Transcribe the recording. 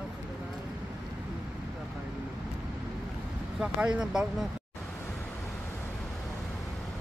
Sa kaya ng bawat ng.